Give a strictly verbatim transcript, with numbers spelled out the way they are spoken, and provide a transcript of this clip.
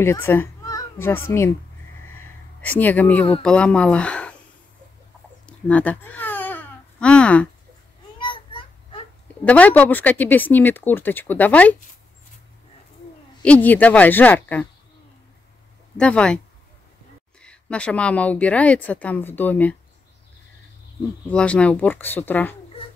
Улице жасмин. Снегом его поломала. Надо. А, давай бабушка тебе снимет курточку, давай. Иди, давай, жарко. Давай. Наша мама убирается там в доме. Влажная уборка с утра.